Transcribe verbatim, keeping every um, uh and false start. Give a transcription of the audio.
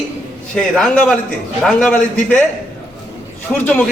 সেই রাঙ্গাবালিতে, রাঙ্গাবালি দ্বীপে সূর্যমুখী।